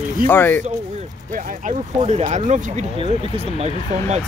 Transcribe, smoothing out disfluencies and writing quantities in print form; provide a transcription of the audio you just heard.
He was so weird. Wait, I recorded it. I don't know if you could hear it because the microphone might